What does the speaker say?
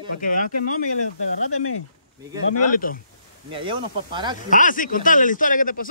Para que veas que no, Miguelito, te agarras de mí. Miguel, Va, Miguelito. Me hallé unos paparazzi. Ah, sí, contale la historia que te pasó.